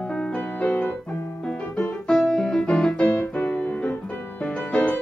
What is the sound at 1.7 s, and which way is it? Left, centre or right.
Piano, left.